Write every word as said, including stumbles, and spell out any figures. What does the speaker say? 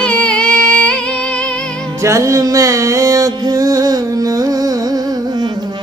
जल मैं अगन।